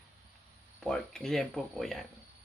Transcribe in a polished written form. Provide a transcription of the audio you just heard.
Pork. Liempo po yan.